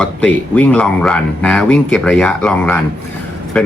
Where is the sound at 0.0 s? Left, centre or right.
Centre.